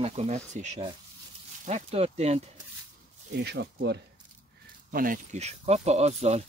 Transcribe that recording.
Ennek a metszése megtörtént, és akkor van egy kis kapa, azzal.